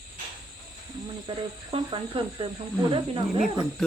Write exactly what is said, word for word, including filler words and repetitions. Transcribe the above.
มันนี้ก็ได้ความฝันเพิ่มเติมของปูเด้อพี่น้อง นี่ เด้อ มีเพิ่มเติม.